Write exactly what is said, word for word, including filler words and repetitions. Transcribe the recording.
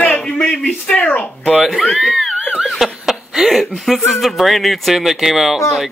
You made me sterile! But this is the brand new tin that came out like.